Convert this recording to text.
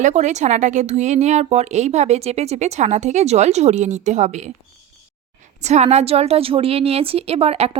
ভালো করে ছানাটাকে ধুয়ে নেওয়ার পর এইভাবে চেপে চেপে ছানা থেকে জল ঝরিয়ে নিতে হবে। ছানার জলটা ঝরিয়ে নিয়েছি। এবার একটা